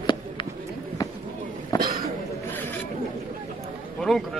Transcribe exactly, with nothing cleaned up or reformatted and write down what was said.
Poruncă.